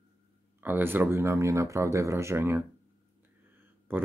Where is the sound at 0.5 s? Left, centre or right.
Centre.